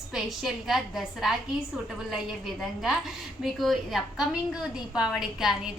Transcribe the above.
స్పెషల్గా దసరాకి సూటబుల్ అయ్యే విధంగా మీకు అప్కమింగ్ దీపావళికి కానీ.